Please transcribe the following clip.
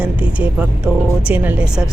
વિનંતી છે ભક્તો, ચેનલને.